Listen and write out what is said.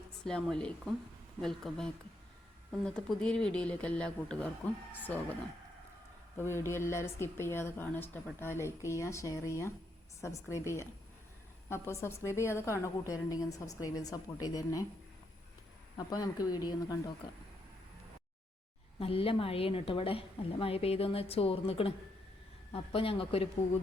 അസ്സലാമു അലൈക്കും, welcome back. ഇന്നത്തെ പുതിയൊരു വീഡിയോയിലേക്ക് എല്ലാ കൂട്ടുകാർക്കും സ്വാഗതം. അപ്പോൾ വീഡിയോ എല്ലാവരും സ്കിപ്പ് ചെയ്യാതെ കാണുക. ഇഷ്ടപ്പെട്ടാൽ ലൈക്ക് ചെയ്യുക, ഷെയർ ചെയ്യുക, സബ്സ്ക്രൈബ് ചെയ്യുക. അപ്പോൾ സബ്സ്ക്രൈബ് ചെയ്യാതെ കാണുന്ന കൂട്ടുകാരുണ്ടെങ്കിൽ ഒന്ന് സബ്സ്ക്രൈബ് ചെയ്ത് സപ്പോർട്ട് ചെയ്ത് തരണേ. അപ്പോൾ നമുക്ക് വീഡിയോ ഒന്ന് കണ്ടുനോക്കാം. നല്ല മഴയാണ് കേട്ടോ ഇവിടെ. നല്ല മഴ പെയ്തൊന്ന് ചോർന്നിക്കണ്. അപ്പോൾ ഞങ്ങൾക്കൊരു പൂതി.